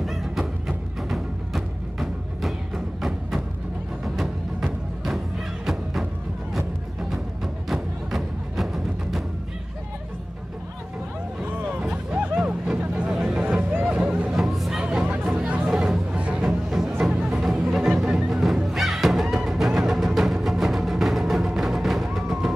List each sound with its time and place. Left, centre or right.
0.0 s music: centre
3.0 s a sound: centre
4.0 s music: centre
6.5 s music: centre
11.9 s music: centre
12.7 s vehicle: centre
13.9 s music: centre
15.2 s chatter: centre
16.2 s music: centre
16.4 s music: centre